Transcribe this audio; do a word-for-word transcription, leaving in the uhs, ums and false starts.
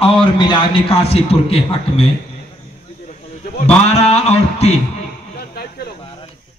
और मिला निकासीपुर के हक में बारह और तीन।